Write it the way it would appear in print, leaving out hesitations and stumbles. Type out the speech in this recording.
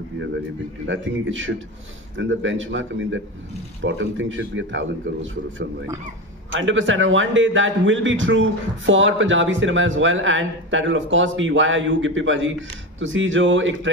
Be a very big deal. I think it should, and the benchmark, I mean, that bottom thing should be 1,000 crores for a film, right? 100%. And one day that will be true for Punjabi cinema as well. And that will, of course, be via you, Gippy Paji. ਤੁਸੀਂ ਜੋ ਇੱਕ